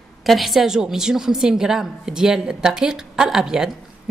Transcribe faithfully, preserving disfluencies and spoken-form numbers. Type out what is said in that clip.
كنحتاجو مئتين وخمسين غرام ديال الدقيق الأبيض.